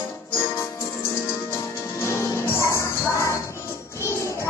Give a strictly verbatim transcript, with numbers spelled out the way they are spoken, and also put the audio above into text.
(no speech)